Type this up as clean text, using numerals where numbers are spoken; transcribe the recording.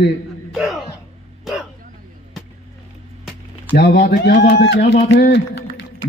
क्या बात है, क्या बात है, क्या बात है।